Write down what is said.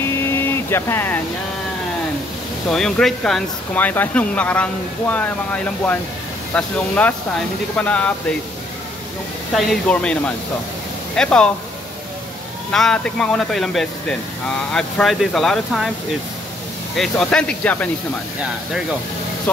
Japan. Yan. So yung Great Cans, kumain tayo nung nakarang buwan, mga ilang buwan. Tapos nung last time, hindi ko pa na-update yung Chinese Gourmet naman. So, eto, natikman ko na to ilang beses din. I've tried this a lot of times. It's authentic Japanese naman. Yeah, there you go. So,